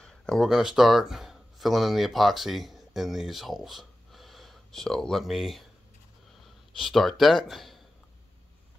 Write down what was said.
And we're going to start filling in the epoxy in these holes. So let me start that.